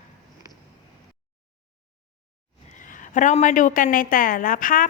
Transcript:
เรามาดูกันในแต่ละภาพ